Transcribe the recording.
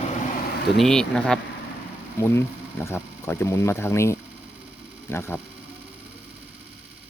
ตัวนี้นะครับ หมุนนะครับเขาจะหมุนมาทางนี้ นะครับ